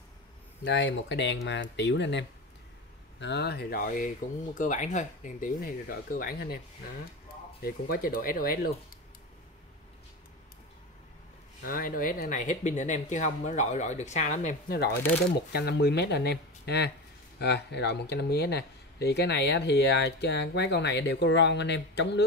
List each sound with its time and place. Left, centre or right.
0.7 s speech: left
7.6 s speech: left
11.6 s speech: left